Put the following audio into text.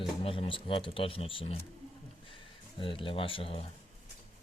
Зможемо сказати точну ціну для вашого.